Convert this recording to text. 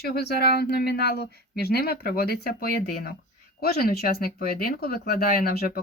За раунд номіналу, між ними проводиться поєдинок. Кожен учасник поєдинку викладає на вже